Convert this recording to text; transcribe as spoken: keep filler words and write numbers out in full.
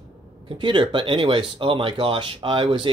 computer. But anyways, oh my gosh, I was